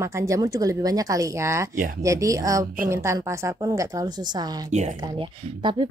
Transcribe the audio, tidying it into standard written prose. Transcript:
Makan jamur juga lebih banyak kali ya. Ya, jadi permintaan pasar pun nggak terlalu susah gitu kan ya. Tapi